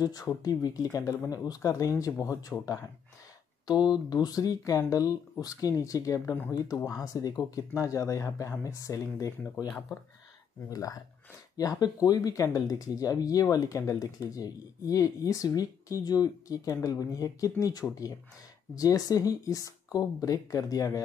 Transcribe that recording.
जो छोटी weekly candle बने उसका रेंज बहुत छोटा है, तो दूसरी कैंडल उसके नीचे गैप डाउन हुई तो वहाँ से देखो कितना ज़्यादा यहाँ पे हमें सेलिंग देखने को यहाँ पर मिला है। यहाँ पे कोई भी कैंडल देख लीजिए, अब ये वाली कैंडल देख लीजिए, ये इस वीक की जो ये कैंडल बनी है कितनी छोटी है। जैसे ही इसको ब्रेक कर दिया गया।